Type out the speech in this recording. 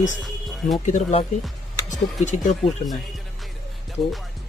इस नोक की तरफ ला के इसको पीछे की तरफ पुश करना है। तो।